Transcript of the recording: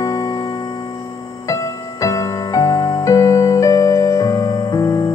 (no speech)